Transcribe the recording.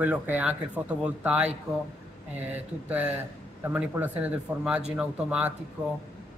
Quello che è anche il fotovoltaico, tutta la manipolazione del formaggio in automatico.